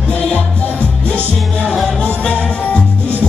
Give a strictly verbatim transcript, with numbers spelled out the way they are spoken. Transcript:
Gaiata e o chinelo é no pé.